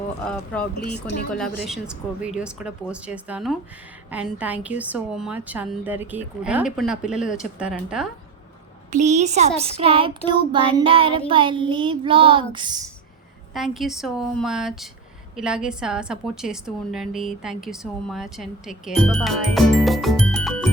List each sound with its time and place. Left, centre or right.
0.3 s a woman's voice: centre
8.9 s a child's voice: right
13.5 s a woman's voice: centre